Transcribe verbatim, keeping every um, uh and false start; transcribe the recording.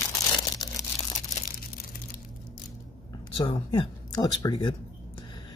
So, yeah, that looks pretty good.